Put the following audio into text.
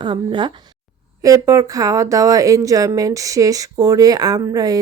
আমরা। এরপর খাওয়া দাওয়া এনজয়মেন্ট শেষ করে আমরা।